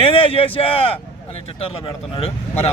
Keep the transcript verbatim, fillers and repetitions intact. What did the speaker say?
నేనే చేశా అని ట్విట్టర్లో పెడుతున్నాడు. మరి.